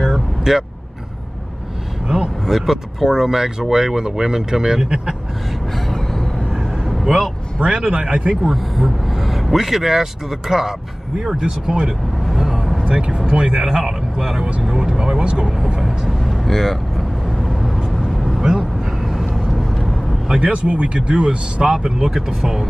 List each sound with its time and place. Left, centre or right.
0.0 s vehicle: centre
2.4 s speech: centre; by 5.1 s right
6.5 s vehicle: centre
7.6 s a man's voice: right
8.5 s speech: centre; by 11.9 s right
12.3 s vehicle: centre
12.8 s speech: right
13.6 s speech: centre
15.8 s speech: centre
17.4 s vehicle: centre
20.3 s speech: right
21.6 s speech: centre